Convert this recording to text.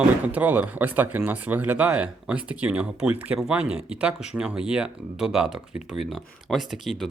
Новий контролер, ось так він у нас виглядає. Ось такий у нього пульт керування, і також у нього є додаток, відповідно. Ось такий додаток.